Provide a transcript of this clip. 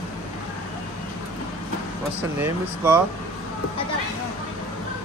What's the name is called? I don't know.